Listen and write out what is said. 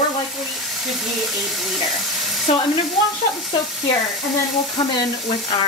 More likely to be a bleeder. So I'm going to wash out the soap here, and then we'll come in with our